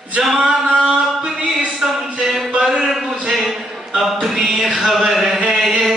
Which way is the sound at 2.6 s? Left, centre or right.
Centre.